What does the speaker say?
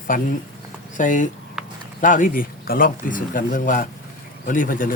ฝันใส่ เล่าวดีดีก็ลองพิสูจน์กันเบิ่งว่า พอลี่เพิ่นจะ